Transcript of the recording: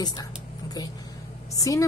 Está, ok. Sin